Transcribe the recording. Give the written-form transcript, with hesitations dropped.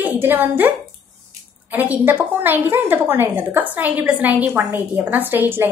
இதில் வந்து எனக்கு இந்த பக்கம் 90 தான், இந்த பக்கம் 90 தான். Because 90 plus 90 180. அப்போ தான் ஸ்ட்ரெயிட் லைன்.